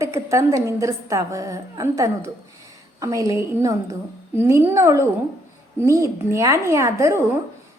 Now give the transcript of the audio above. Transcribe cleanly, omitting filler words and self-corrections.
ತಂದು ನಿಂದ್ರಿಸ್ತಾವ ಅಂತ ಅನ್ನೋದು. ಆಮೇಲೆ ಇನ್ನೊಂದು, ನಿನ್ನೋಳು ನೀ ಜ್ಞಾನಿಯಾದರೂ.